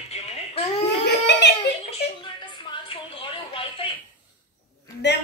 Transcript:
Then.